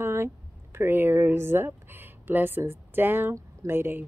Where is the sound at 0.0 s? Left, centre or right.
Right.